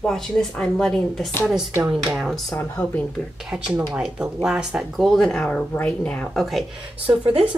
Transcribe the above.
Watching this, I'm letting the sun is going down, so I'm hoping we're catching the light, the last, that golden hour right now. Okay, so for this